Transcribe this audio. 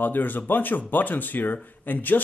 There's a bunch of buttons here, and just